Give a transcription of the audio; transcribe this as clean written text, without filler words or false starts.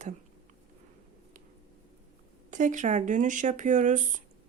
Tekrar dönüş yapıyoruz.